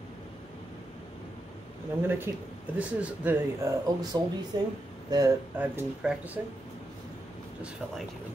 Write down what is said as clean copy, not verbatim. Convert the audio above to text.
And I'm going to keep, this is the Olga Soby thing that I've been practicing. Just felt like it would